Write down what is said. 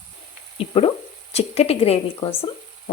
ఇప్పుడు చిక్కటి గ్రేవీ కోసం.